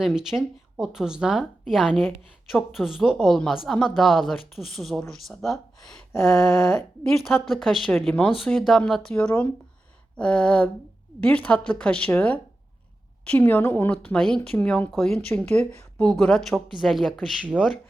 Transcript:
İçin o tuzla yani çok tuzlu olmaz ama dağılır tuzsuz olursa da. Bir tatlı kaşığı limon suyu damlatıyorum. Bir tatlı kaşığı kimyonu unutmayın. Kimyon koyun çünkü bulgura çok güzel yakışıyor.